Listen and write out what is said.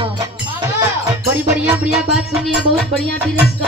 बड़ी बढ़िया बढ़िया बात सुनी है, बहुत बढ़िया।